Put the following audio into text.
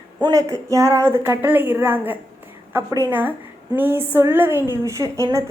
உனக்கு யாராவது கட்டளை இடுறாங்க அப்படின்னா நீ சொல்ல வேண்டிய விஷயம் என்ன?